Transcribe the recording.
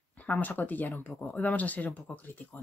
Vamos a cotillar un poco. Hoy vamos a ser un poco críticos.